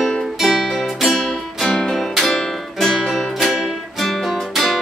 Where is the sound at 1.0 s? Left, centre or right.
Centre.